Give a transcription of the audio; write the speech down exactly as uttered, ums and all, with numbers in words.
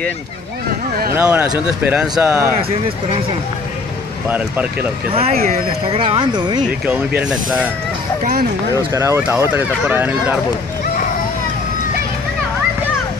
Bien. Una donación de esperanza. Una donación de esperanza. Para el Parque de la Horqueta. Ay, la está grabando, ¿eh? Sí, quedó muy bien en la entrada. Bacano, ¿no? Voy a buscar a J J que está por allá en el árbol.